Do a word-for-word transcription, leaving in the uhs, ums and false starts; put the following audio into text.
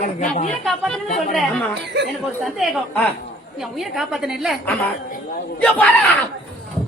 என் உயிரை காப்பாத்தணும்னு சொல்றேன். ஆமா. எனக்கு ஒரு சந்தேகம். ஆ. என் உயிரை காப்பாத்தணும் இல்ல? ஆமா. ஏ பாரா.